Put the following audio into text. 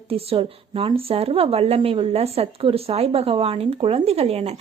சொல், நான் சர்வ வல்லமை உள்ள சத்குரு சாய் பகவானின் குழந்தைகள் என.